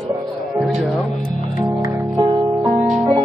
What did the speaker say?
Here we go.